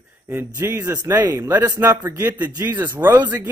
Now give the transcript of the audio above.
In Jesus' name. Let us not forget that Jesus rose again.